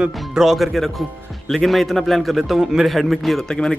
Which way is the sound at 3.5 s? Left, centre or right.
Centre.